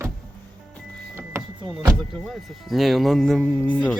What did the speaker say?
Що це воно не закривається? Ні, воно не.